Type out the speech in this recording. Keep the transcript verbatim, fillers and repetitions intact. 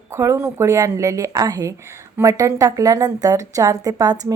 खळून उकळी आणलेली आहे. मटण टाकल्यानंतर चार ते पाच मिनिट.